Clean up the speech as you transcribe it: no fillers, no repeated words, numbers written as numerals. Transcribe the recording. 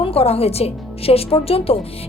করা হয়েছে। শেষ পর্যন্ত।